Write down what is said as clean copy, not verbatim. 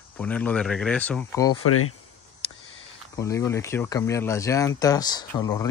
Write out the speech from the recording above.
Ponerlo de regreso, cofre. Como le digo, le quiero cambiar las llantas o los.